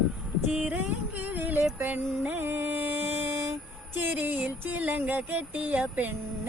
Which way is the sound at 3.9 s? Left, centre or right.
Right.